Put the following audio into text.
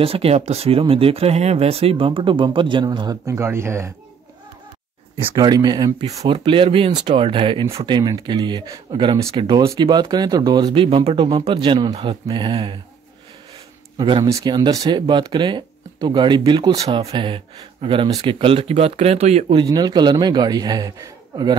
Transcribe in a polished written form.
जैसा कि आप तस्वीरों में देख रहे हैं वैसे ही bumper to bumper genuine हालत में गाड़ी है। इस गाड़ी में MP4 player भी इंस्टॉल्ड है इंफोटेनमेंट के लिए। अगर हम इसके डोर्स की बात करें तो डोर्स भी bumper to bumper genuine हालत में है। अगर हम इसके अंदर से बात करें तो गाड़ी बिल्कुल साफ़ है। अगर हम इसके कलर की बात करें तो ये ओरिजिनल कलर में गाड़ी है। अगर